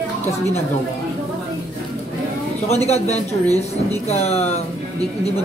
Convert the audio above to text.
Kasi ginagawa. So kung hindi ka adventurous, hindi mo.